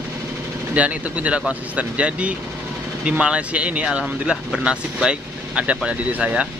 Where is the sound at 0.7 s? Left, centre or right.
Centre.